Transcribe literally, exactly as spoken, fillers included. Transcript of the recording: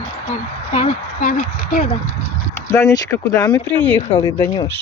Тебе, тебе, тебе. Данечка, куди ми приїхали, Данюш?